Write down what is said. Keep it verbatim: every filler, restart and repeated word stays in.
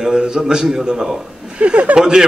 Ale żadna się nie nadawała. Ponieważ